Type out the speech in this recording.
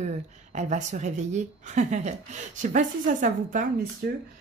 Elle va se réveiller. Je sais pas si ça vous parle, messieurs.